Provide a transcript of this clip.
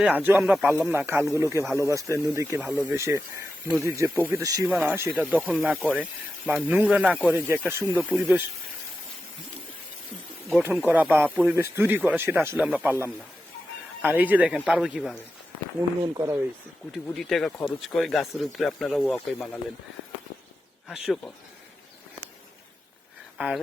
আজও আমরা পারলাম না খালগুলোকে ভালোবাসতে, নদীকে ভালোবেসে নদীর যে প্রকৃত সীমানা সেটা দখল না করে বা নোংরা না করে যে একটা সুন্দর পরিবেশ গঠন করা বা পরিবেশ তৈরি করা, সেটা আসলে আমরা পারলাম না। আর এই যে দেখেন পারবো কিভাবে, উন্নয়ন করা হয়েছে, কোটি কোটি টাকা খরচ করে গাছের উপরে আপনারা ওয়াকওয়ে বানালেন, হাস্যকর। আর।